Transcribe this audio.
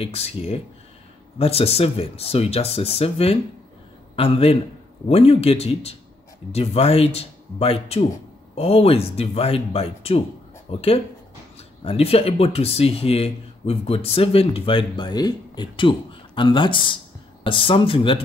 X here, that's a 7. So you just say 7, and then when you get it, divide by 2. Always divide by 2, okay? And if you're able to see here, we've got 7 divided by a 2, and that's something that